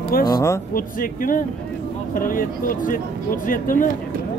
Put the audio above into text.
Aha. 32 mi? 47 37 37 mi?